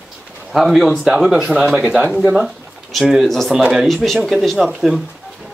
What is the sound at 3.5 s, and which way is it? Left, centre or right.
Speech, centre.